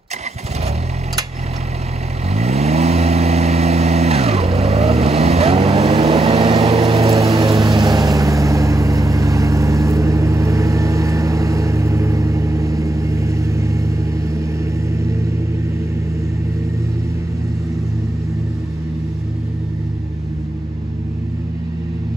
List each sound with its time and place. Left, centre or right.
2.3 s vehicle: right